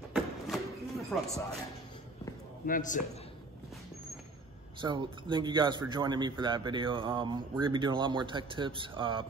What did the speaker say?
And the front side. And that's it. So thank you guys for joining me for that video. We're gonna be doing a lot more tech tips.